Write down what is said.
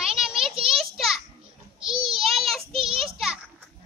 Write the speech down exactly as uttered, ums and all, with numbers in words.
My name is East. E A S T East.